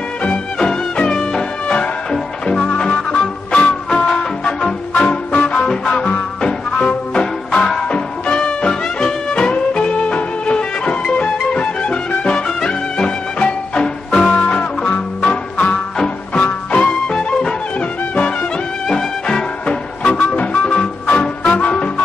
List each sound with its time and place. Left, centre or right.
0.2 s music: left
18.9 s music: centre